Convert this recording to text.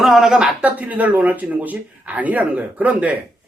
하나가 맞다 틀리다를 논할 수 있는 곳이 아니라는 거예요. 그런데